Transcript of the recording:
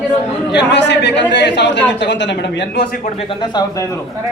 NOC ಬೇಕಂದ್ರೆ 1500 ತಗೊಂತಾನೆ madam. NOC ಕೊಡ್ಬೇಕಂದ್ರೆ 1500.